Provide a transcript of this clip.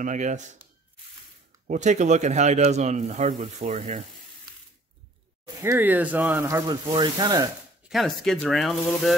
him, I guess. We'll take a look at how he does on hardwood floor here. Here he is on hardwood floor. He kind of skids around a little bit.